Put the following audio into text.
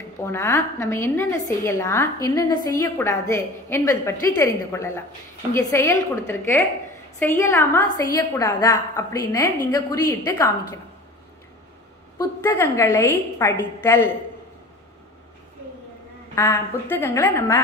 போனால் நம்ம என்னென்ன செய்யலாம், என்னென்ன செய்யக்கூடாது என்பது பற்றி தெரிந்து கொள்ளலாம். இங்கே செயல் கொடுத்துருக்கு, செய்யலாமா செய்யக்கூடாதா அப்படின்னு நீங்கள் குறியிட்டு காமிக்கணும். புத்தகங்களை படித்தல். புத்தகங்களை நம்ம